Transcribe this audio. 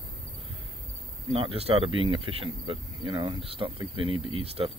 Not just out of being efficient, but, you know, I just don't think they need to eat stuff.